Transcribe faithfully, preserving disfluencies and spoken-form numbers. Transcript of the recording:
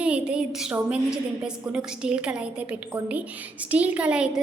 అయితే స్టవ్ మీద నుంచి దింపేసుకుని ఒక స్టీల్ కళాయి అయితే పెట్టుకోండి. స్టీల్ కళాయి అయితే.